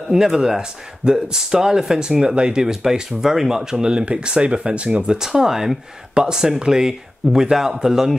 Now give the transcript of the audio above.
Nevertheless, the style of fencing that they do is based very much on Olympic sabre fencing of the time, but simply without the lunge.